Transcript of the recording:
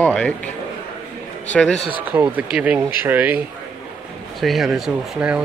Like. So this is called the Giving Tree. See how there's all flowers?